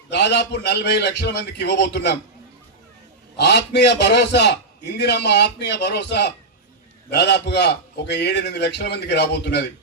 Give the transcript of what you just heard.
దాదాపు 40 లక్షల మందికి ఇవ్వబోతున్నాం. ఆత్మీయ భరోసా, ఇందిరమ్మ ఆత్మీయ భరోసా దాదాపుగా ఒక 7-8 లక్షల మందికి రాబోతున్నది.